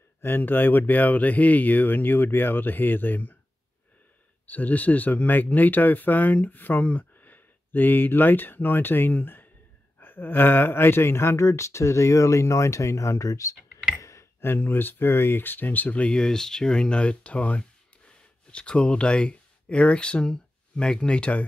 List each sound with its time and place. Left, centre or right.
0.2 s speech: left
4.5 s speech: left
14.4 s speech: left
16.1 s speech: centre